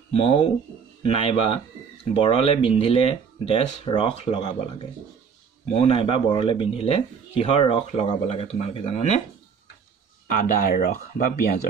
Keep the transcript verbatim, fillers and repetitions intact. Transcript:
মৌ নাইবা বৰলে বিন্ধিলে ডেছ ৰস লগাব লাগে। মৌ নাইবা বৰলে বিন্ধিলে কিহৰ ৰস লগাব লাগে তোমালোকে জানানে? আদাৰ ৰস বা পিঁয়াজৰ।